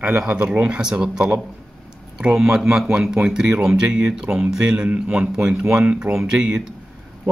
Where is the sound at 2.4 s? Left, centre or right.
Centre.